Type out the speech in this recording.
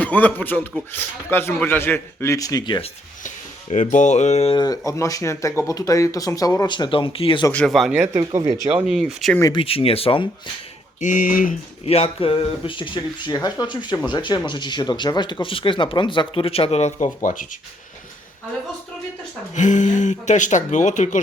Było na początku. W każdym bądź razie licznik jest. Bo odnośnie tego, bo tutaj to są całoroczne domki, jest ogrzewanie, tylko wiecie, oni w ciemię bici nie są. I jak byście chcieli przyjechać, to oczywiście możecie się dogrzewać, tylko wszystko jest na prąd, za który trzeba dodatkowo płacić. Ale w Ostrowie też tak było, nie? Też tak było, tylko